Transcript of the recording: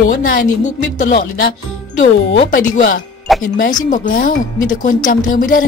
นายนี่มุบมิบตลอดเลยนะโดไปดีกว่าเห็นไหมฉันบอกแล้วมีแต่คนจำเธอไม่ได้